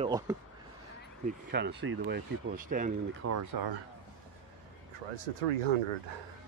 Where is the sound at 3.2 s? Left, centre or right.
Right.